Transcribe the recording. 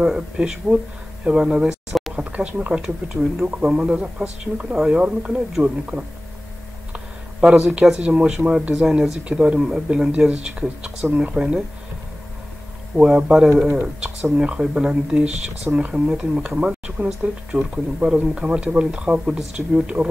پیش بود یا به اندازه خط کش می‌خواد، attribute window که به اندازه پس چی می‌کنه؟ عیار می‌کنه، جور می‌کنه. بعد از اینکه از ما شما design از که داریم، بلندی از چه قسم می‌خواین و بعد چه قسم می‌خوای، بلندیش چه قسم می‌خوای، می‌تونیم مکمل چه کنیم؟ از طریق جور کنیم. بعد از مکمل table انتخاب و distribute.